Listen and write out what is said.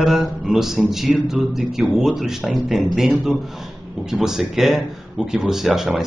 No sentido de que o outro está entendendo o que você quer, o que você acha mais